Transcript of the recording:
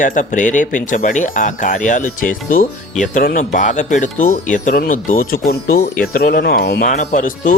చేత ప్రేరేపించబడి ఆ కార్యాలు చేస్తూ, ఇతరులను బాధ పెడుతూ, ఇతరులను దోచుకుంటూ, ఇతరులను అవమానపరుస్తూ.